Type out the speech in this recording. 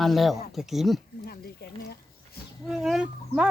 านแล้วจะกิน มา